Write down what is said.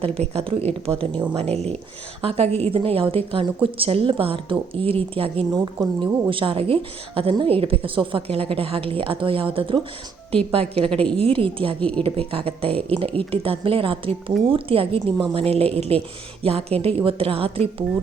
ಬೇಕಾದರೂ ಇಡ್ಬೋದು ನೀವು ಮನೆಯಲ್ಲಿ. ಹಾಗಾಗಿ ಇದನ್ನು ಯಾವುದೇ ಕಾರಣಕ್ಕೂ ಚೆಲ್ಲಬಾರ್ದು. ಈ ರೀತಿಯಾಗಿ ನೋಡ್ಕೊಂಡು ನೀವು ಹುಷಾರಾಗಿ ಅದನ್ನು ಇಡಬೇಕು. ಸೋಫಾ ಕೆಳಗಡೆ ಆಗಲಿ ಅಥವಾ ಯಾವುದಾದ್ರೂ ಟೀಪಾಯ್ ಕೆಳಗಡೆ ಈ ರೀತಿಯಾಗಿ ಇಡಬೇಕಾಗತ್ತೆ. ಇನ್ನು ಇಟ್ಟಿದ್ದಾದಮೇಲೆ ರಾತ್ರಿ ಪೂರ್ತಿಯಾಗಿ ನಿಮ್ಮ ಮನೆಯಲ್ಲೇ ಇರಲಿ. ಯಾಕೆಂದರೆ ಇವತ್ತು ರಾತ್ರಿ ಪೂರ್ತಿ.